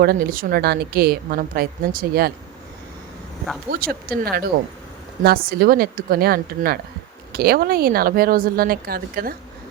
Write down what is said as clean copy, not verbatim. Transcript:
కూడా నిలిచి ఉండడానికే మనం ప్రయత్నం చేయాలి. ప్రభు చెప్తున్నాడు, నా సిలువనెత్తుకొని అంటున్నాడు. కేవలం ఈ 40 రోజుల్లోనే కాదు కదా.